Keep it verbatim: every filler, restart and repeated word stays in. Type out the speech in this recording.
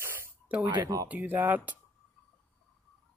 Though we didn't IHOP. do that.